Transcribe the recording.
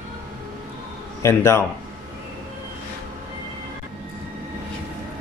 And down.